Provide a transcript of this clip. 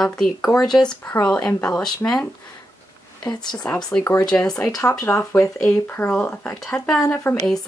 Of the gorgeous pearl embellishment. It's just absolutely gorgeous. I topped it off with a pearl effect headband from ASOS.